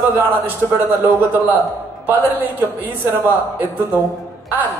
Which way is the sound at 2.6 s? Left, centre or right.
Right.